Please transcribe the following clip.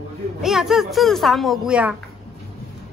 哎呀，这是啥蘑菇呀？